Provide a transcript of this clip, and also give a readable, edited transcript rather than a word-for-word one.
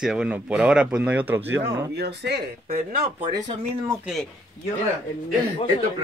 Bueno, por ahora pues no hay otra opción, ¿no? Yo sé, pero no, por eso mismo que yo... Mira, mi esposo.